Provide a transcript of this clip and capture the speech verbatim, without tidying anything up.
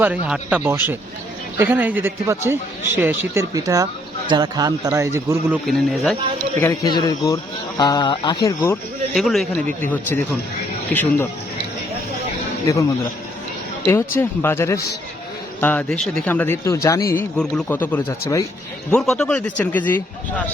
এই হাটটা বসে। এখানে এই যে দেখতে পাচ্ছি, সে শীতের পিঠা যারা খান তারা এই যে গুড়গুলো কিনে নিয়ে যায়। এখানে খেজুরের গুড়, আহ, আখের গুড়, এগুলো এখানে বিক্রি হচ্ছে। দেখুন কি সুন্দর। দেখুন বন্ধুরা, এ হচ্ছে বাজারের আহ, দৃশ্য। দেখে আমরা একটু জানি গুড়গুলো কত করে যাচ্ছে। ভাই, গুড় কত করে দিচ্ছেন কেজি?